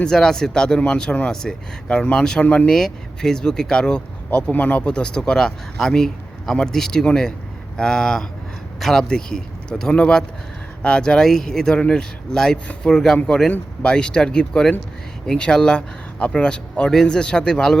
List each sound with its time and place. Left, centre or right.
0.0 s speech: centre
4.5 s speech: left; by 9.0 s centre
9.0 s speech: centre